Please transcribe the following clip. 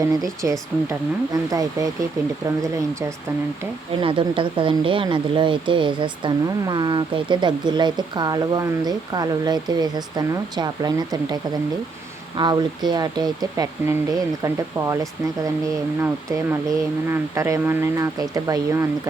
అనేది చేసుకుంటాను. అంతా అయిపోయాక ఈ పిండి ప్రమిదలో ఏం చేస్తానంటే, నది ఉంటుంది కదండి, ఆ నదిలో అయితే వేసేస్తాను. మాకైతే దగ్గరలో అయితే కాలువ ఉంది, కాలువలో అయితే వేసేస్తాను. చేపలైనా తింటాయి కదండి. ఆవులకి అటు అయితే పెట్టనండి, ఎందుకంటే పాలు ఇస్తున్నాయి కదండి, ఏమైనా అవుతే మళ్ళీ ఏమైనా అంటారేమో అని నాకైతే భయం. అందుకని.